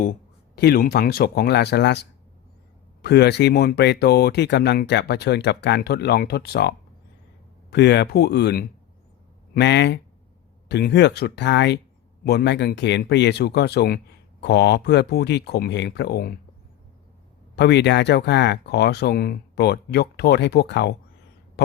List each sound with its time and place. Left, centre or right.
0.5 s speech: left
17.5 s speech: left